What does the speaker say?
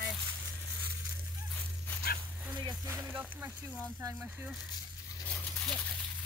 Let me guess, you're gonna go for my shoe while I'm tying my shoe? Yep.